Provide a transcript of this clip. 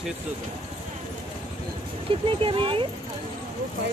600। कितने के भैया ये?